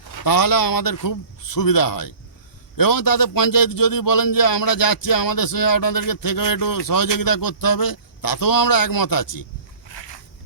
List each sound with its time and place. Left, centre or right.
0.2 s a man's voice: left